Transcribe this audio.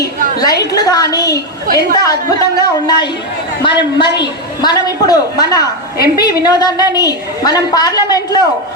లైట్లు కానీ ఎంత అద్భుతంగా ఉన్నాయి. మరి మనం ఇప్పుడు మన ఎంపీ వినోద్ అన్నని మనం పార్లమెంట్లో.